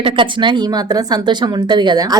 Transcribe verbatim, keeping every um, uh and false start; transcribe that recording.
వచ్చినా ఈ మాత్రం సంతోషం ఉంటది కదా.